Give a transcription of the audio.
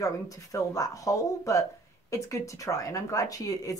going to fill that hole, but it's good to try, and I'm glad she is.